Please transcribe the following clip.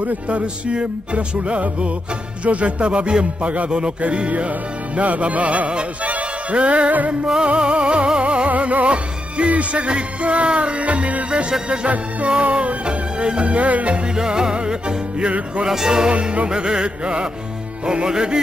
Por estar siempre a su lado, yo ya estaba bien pagado, no quería nada más. Hermano, quise gritarle mil veces que ya estoy en el final y el corazón no me deja, como le